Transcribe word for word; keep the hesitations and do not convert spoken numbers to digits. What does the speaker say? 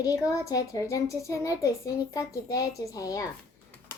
그리고 제 돌잔치 채널도 있으니까 기대해주세요.